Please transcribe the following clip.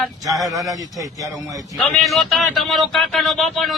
જાહેર હરાજી થઈ ત્યારે હું અહીં તમે નહોતા, તમારો કાકાનો બાપાનો.